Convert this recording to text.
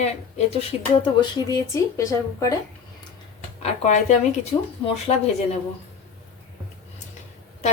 এঁচোড় সিদ্ধ হতে বসিয়ে দিয়েছি প্রেশার কুকারে, আর কড়াইতে আমি কিছু মশলা ভেজে নেব। তার